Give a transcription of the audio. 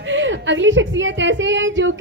अगली शख्सियत ऐसे हैं जो।